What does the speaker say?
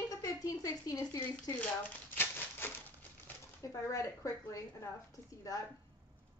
The 15-16 is Series 2, though. If I read it quickly enough to see that.